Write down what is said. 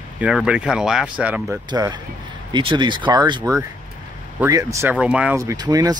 You know, everybody kind of laughs at them, but each of these cars, we're getting several miles between us.